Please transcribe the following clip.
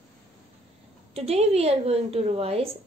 Today we are going to revise